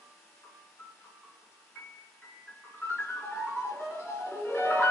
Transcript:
(no speech)